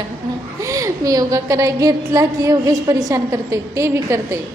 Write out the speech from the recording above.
मी योगा कराय घेतला की योगेश परेशान करते, ते बी करते.